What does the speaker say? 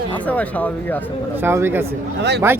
আছে ভাই, স্বাভাবিকই আছে। স্বাভাবিক আছে ভাই।